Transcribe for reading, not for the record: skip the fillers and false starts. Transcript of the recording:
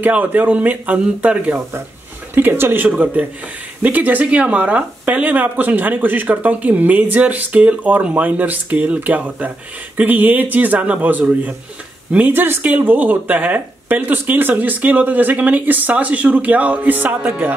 क्या होते हैं और उनमें अंतर क्या होता है। ठीक है, चलिए शुरू करते हैं। देखिए, जैसे कि हमारा, पहले मैं आपको समझाने की कोशिश करता हूं कि मेजर स्केल और माइनर स्केल क्या होता है, क्योंकि ये चीज जानना बहुत जरूरी है। मेजर स्केल वो होता है, पहले तो स्केल समझिए, स्केल होता है जैसे कि मैंने इस सा से शुरू किया और इस सा तक गया।